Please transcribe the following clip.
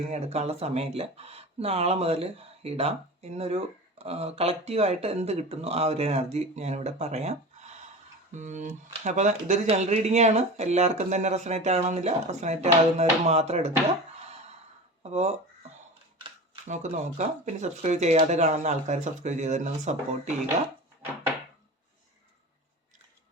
എടുക്കാനുള്ള സമയമില്ല. നാളെ മുതൽ ഇടാം. ഇന്നൊരു കളക്റ്റീവായിട്ട് എന്ത് കിട്ടുന്നു ആ ഒരു എനർജി ഞാനിവിടെ പറയാം. അപ്പോൾ ഇതൊരു ജനറൽ റീഡിംഗ് ആണ്. എല്ലാവർക്കും തന്നെ റെസണേറ്റ് ആകണമെന്നില്ല. റെസണേറ്റ് ആകുന്നവർ മാത്രം എടുക്കുക. അപ്പോൾ നമുക്ക് നോക്കാം. പിന്നെ സബ്സ്ക്രൈബ് ചെയ്യാതെ കാണുന്ന ആൾക്കാർ സബ്സ്ക്രൈബ് ചെയ്ത് തന്നെ ഒന്ന് സപ്പോർട്ട് ചെയ്യുക.